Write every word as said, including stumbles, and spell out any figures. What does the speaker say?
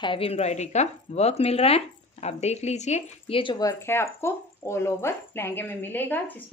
Heavy embroidery का work मिल रहा है। आप देख लीजिए, ये जो वर्क है आपको ऑल ओवर लहंगे में मिलेगा, जिसमें।